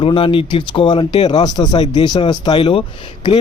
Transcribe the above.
రుణాన్ని తీర్చుకోవాలంటే రాష్ట్ర స్థాయి, దేశ స్థాయిలో.